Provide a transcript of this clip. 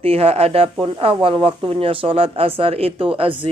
Adapun awal waktunya solat asar itu.